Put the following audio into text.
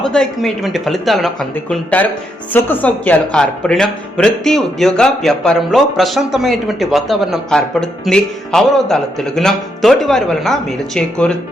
లాభదాయకమైనటువంటి ఫలితాలను అందుకుంటారు. సుఖ సౌఖ్యాలు ఏర్పడిన వృత్తి ఉద్యోగ వ్యాపారంలో ప్రశాంతమైనటువంటి వాతావరణం ఏర్పడుతుంది. అవరోధాలు తొలగిన తోటివారి వలన మేలు చేకూరుతుంది.